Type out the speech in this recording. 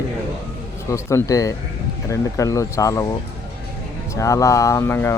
చూస్తుంటే రెండు కళ్ళు చాలవు, చాలా ఆనందంగా.